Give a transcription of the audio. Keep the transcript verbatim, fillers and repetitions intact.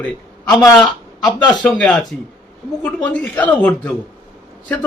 আমরা আপনার সঙ্গে আছি, মুকুটমণিকে কেন ভোট দেবো? সে তো।